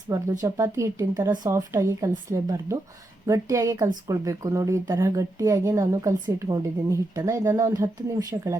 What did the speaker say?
ಬಾರ್ದು, ಚಪಾತಿ ಹಿಟ್ಟಿನ ಥರ ಸಾಫ್ಟಾಗಿ ಕಲಿಸಲೇಬಾರ್ದು, ಗಟ್ಟಿಯಾಗಿ ಕಲಿಸ್ಕೊಳ್ಬೇಕು. ನೋಡಿ, ಈ ಥರ ಗಟ್ಟಿಯಾಗಿ ನಾನು ಕಲಸಿ ಇಟ್ಕೊಂಡಿದ್ದೀನಿ ಹಿಟ್ಟನ್ನು. ಇದನ್ನು ಒಂದು 10 ನಿಮಿಷಗಳ.